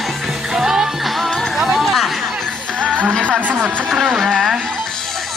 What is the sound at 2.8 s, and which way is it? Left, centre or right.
Music, right.